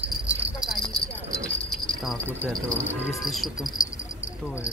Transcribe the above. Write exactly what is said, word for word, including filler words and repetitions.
Так, вот этого. Если что, то, то.